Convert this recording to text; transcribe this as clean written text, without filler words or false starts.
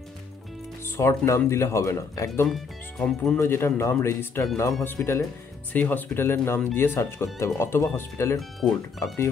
Short নাম দিলে হবে না, একদম সম্পূর্ণ যেটা নাম, রেজিস্টার্ড নাম হসপিটালের, সেই হসপিটালের নাম দিয়ে সার্চ করতে হবে, অথবা হসপিটালের কোড। আপনি